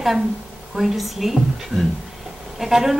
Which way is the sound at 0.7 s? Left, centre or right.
Centre.